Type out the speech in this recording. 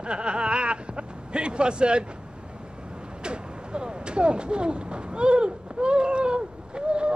Hey, fusshead.